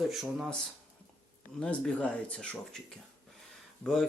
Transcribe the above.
Що у нас не збігаються шовчики. Бо